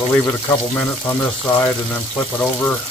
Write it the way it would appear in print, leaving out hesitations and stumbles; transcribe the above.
We'll leave it a couple minutes on this side and then flip it over.